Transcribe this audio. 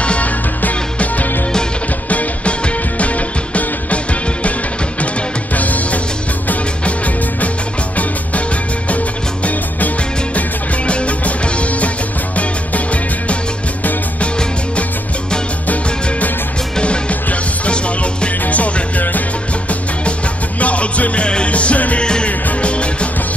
Jesteś malutkim człowiekiem na olbrzymiej ziemi.